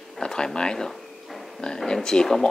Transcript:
Là thoải mái rồi. Nhưng chỉ có mỗi.